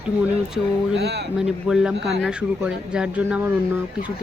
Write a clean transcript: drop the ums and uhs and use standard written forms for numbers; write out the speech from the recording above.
মনে হচ্ছে ও যদি মানে বললাম কান্না শুরু করে, যার জন্য আমার অন্য কিছুতে।